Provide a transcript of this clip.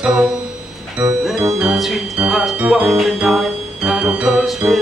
Then my sweetheart wife and I cuddle close with.